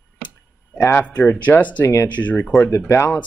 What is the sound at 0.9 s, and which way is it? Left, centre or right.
Speech, left.